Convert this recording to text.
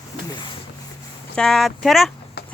자, 별아.